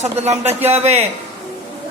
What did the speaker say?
শব্দের লামটা কি হবে?